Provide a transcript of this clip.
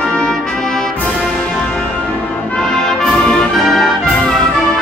(no speech)